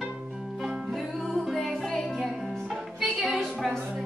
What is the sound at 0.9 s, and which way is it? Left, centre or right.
Music, centre.